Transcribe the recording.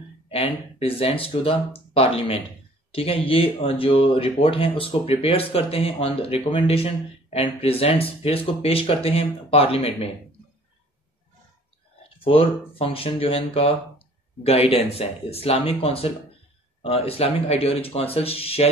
And presents to the parliament. ठीक है, ये जो रिपोर्ट है उसको प्रिपेयर्स करते हैं on the recommendation and presents, फिर इसको पेश करते हैं पार्लियामेंट में। फोर फंक्शन जो है इनका गाइडेंस है। Islamic Ideology Council shall।